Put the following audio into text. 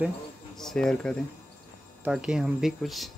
Share करें ताकि हम भी कुछ।